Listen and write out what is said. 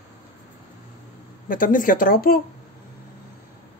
Με τον ίδιο τρόπο.